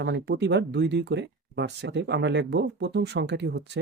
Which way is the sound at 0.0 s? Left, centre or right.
Right.